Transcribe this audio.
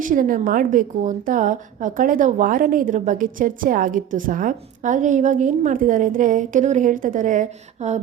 ಪರಿಶೀಲನೆ ಮಾಡಬೇಕು ಅಂತ ಕಳೆದ ವಾರನೇ ಇದರ ಬಗ್ಗೆ ಚರ್ಚೆ ಆಗಿತ್ತು ಸಹ. ಆದರೆ ಇವಾಗ ಏನು ಮಾಡ್ತಿದ್ದಾರೆ ಅಂದರೆ, ಕೆಲವರು ಹೇಳ್ತಾ ಇದ್ದಾರೆ.